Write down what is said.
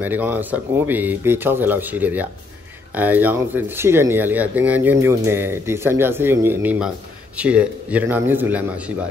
ဒီကောင်က19ပေပေ60လောက်ရှိတယ်ဗျ။အဲရောင်ရှိတဲ့နေရာလေးကသင်္ကန်းကျွန်းမြို့နယ်ဒီစံပြဆေးရုံကြီးအနီးမှာရှိတဲ့ရတနာမြင့်စုလမ်းမှာရှိပါ။